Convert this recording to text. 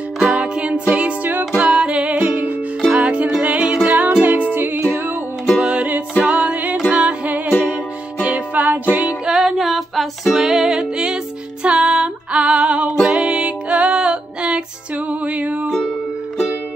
I can taste your body, I can lay down next to you, but it's all in my head. If I drink enough, I swear this time I'll wake up next to you.